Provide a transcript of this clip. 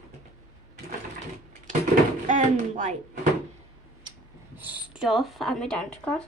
Like stuff at my dance class.